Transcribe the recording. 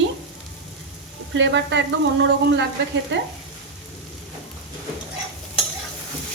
ফ্লেভারটা একদম অন্যরকম লাগবে খেতে।